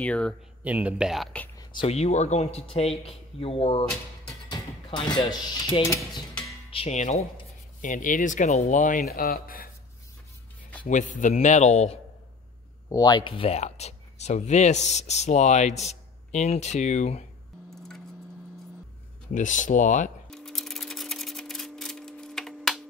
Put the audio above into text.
Here in the back. So you are going to take your kind of shaped channel and it is going to line up with the metal like that. So this slides into this slot.